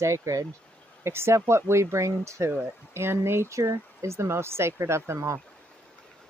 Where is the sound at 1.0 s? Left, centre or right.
Right.